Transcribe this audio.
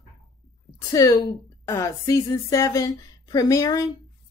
To season 7 premiering.